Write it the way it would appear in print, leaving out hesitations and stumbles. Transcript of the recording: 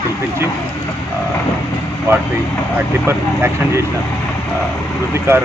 పిలిపించి వాటి ఆ టిప్పర్ యాక్సిడెంట్ చేసిన మారుతి కారు.